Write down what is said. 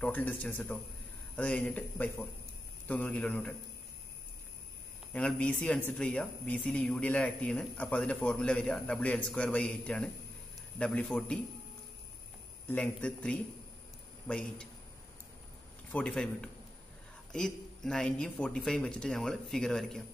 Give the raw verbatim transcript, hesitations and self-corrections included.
Total distance കേട്ടോ. അത് കഴിഞ്ഞിട്ട് ബൈ ഫോർ, തൊണ്ണൂറ് കിലോ ന്യൂട്ടൺ. ഞങ്ങൾ B C consider ചെയ്യുക. ബി സിയിൽ U D L act ചെയ്യാണ്. അപ്പോൾ അതിന്റെ ഫോർമുല വരിക W L square by eight ആണ്. W forty length three by eight forty five കിട്ടും. ഈ നയൻറ്റിയും ഫോർട്ടി ഫൈവും വെച്ചിട്ട് ഞങ്ങൾ ഫിഗർ വരയ്ക്കാം.